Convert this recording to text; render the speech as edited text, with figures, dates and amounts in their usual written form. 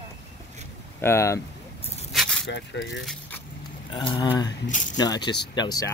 Scratch right here. No, that was